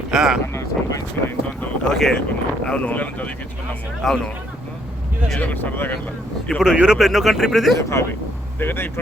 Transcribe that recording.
అన్న సంపాదించుకుని ఎంతో అంత పిల్లల్ని చదివించుకున్నాము. ఏదో ఒకటి సరదాగా అట్లా. ఇప్పుడు యూరోప్లో ఎన్నో కంట్రీ ఇప్పుడు ఇది? హాబీ దగ్గర.